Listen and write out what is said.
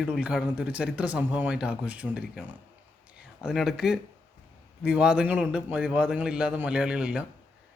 ഉദ്ഘാടനത്തെ ഒരു ചരിത്ര സംഭവമായിട്ട് ആഘോഷിച്ചുകൊണ്ടിരിക്കുകയാണ്. അതിനിടയ്ക്ക് വിവാദങ്ങളുണ്ട്. വിവാദങ്ങളില്ലാതെ മലയാളികളില്ല.